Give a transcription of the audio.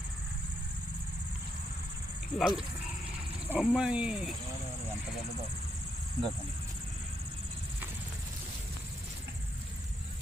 లాగు. అమ్మాయి. ఎంత పెద్దదో. ఇంకా.